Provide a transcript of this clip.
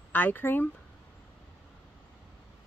Eye cream.